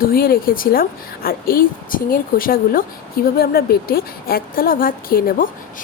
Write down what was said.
ধুয়ে রেখেছিলাম। আর এই ঝিঙের খোসাগুলো কিভাবে আমরা বেটে এক থালা ভাত খেয়ে নেব।